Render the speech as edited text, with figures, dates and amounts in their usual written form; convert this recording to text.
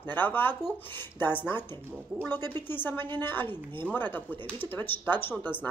Vagu, da znate, mogu uloge biti zamenjene, ali ne mora da bude. Vi ćete već tačno da znate.